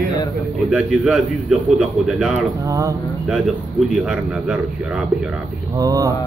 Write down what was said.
او دا چې زه عزیز د خوده خوده لاړم، دا د ښکلي هر نظر شراب شراب شو.